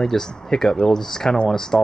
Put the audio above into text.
Just hiccup. It'll just kind of want to stall.